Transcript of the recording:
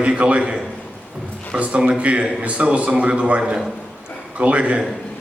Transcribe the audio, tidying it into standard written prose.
Дорогі колеги, представники місцевого самоврядування, колеги.